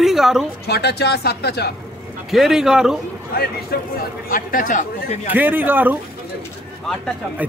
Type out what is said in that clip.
గారు ছটা চা, সাতটা চা, కేరీ గారు, আটটা চা, ওকে নিয়ে। కేరీ గారు। আটটা চা।